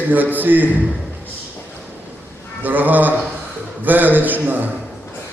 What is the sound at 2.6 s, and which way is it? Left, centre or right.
Speech, right.